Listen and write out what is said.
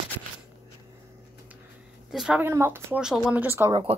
This is probably gonna melt the floor, so let me just go real quick.